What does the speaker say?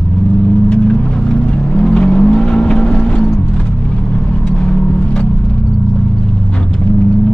(no speech)